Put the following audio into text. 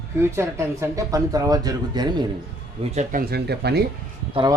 Future tense అంటే పని తర్వాత జరుగుద్ది అని meaning. Future tense అంటే పని తర్వాత.